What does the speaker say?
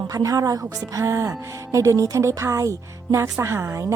2565 ในเดือนนี้ท่านได้ไพ่นาคสหาย